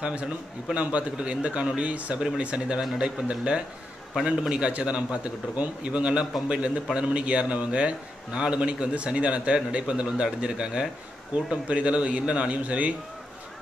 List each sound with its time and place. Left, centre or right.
0.0 s a man's voice: right